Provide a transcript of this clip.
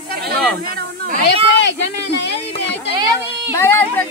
No. Vaya pues, llamen a la Eddie, ahí está Eddie. Vaya.